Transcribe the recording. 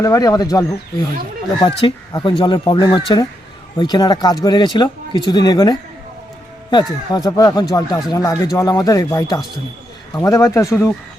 বাড়ি আমাদের জল এই হয়ে যায়, ভালো পাচ্ছি এখন, জলের প্রবলেম হচ্ছে না। ওইখানে একটা কাজ করে গেছিলো কিছুদিন এগোনে, ঠিক আছে, হওয়ার পর এখন জলটা আসে, নাহলে আগে জল আমাদের এই বাড়িতে আসতো না। আমাদের বাড়িতে শুধু।